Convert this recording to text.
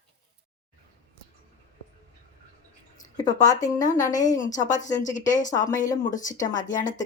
இப்போ பார்த்தீங்கன்னா நானே சப்பாத்தி செஞ்சுக்கிட்டே சமையலும் முடிச்சிட்டேன் மத்தியானத்துக்கு.